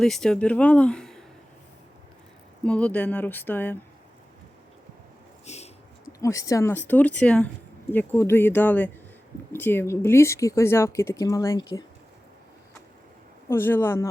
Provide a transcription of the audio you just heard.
Листя обірвала, молоде наростає. Ось ця настурція, яку доїдали ті бліжки, козявки такі маленькі. Ожила на.